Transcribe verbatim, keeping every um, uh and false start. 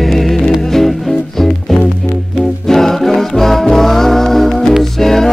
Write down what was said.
Love comes but once in